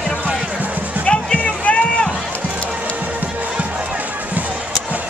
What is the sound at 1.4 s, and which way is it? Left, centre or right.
Rowboat, left.